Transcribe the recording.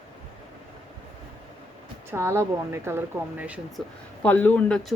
చాలా బాగున్నాయి colour combinations. పళ్ళు ఉండొచ్చు.